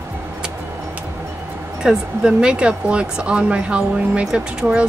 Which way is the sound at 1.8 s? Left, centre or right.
Centre.